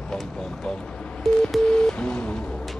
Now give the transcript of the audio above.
Pam pam pam.